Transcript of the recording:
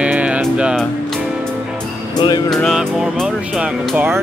And believe it or not, more motorcycle parts.